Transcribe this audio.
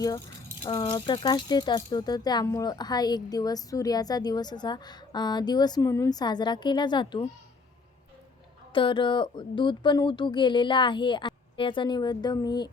प्रकाश देत असतो, तर त्यामुळं हा एक दिवस सूर्याचा दिवस असा दिवस म्हणून साजरा केला जातो. तर दूध पण उतू गेलेलं आहे. याचा नैवेद्य मी.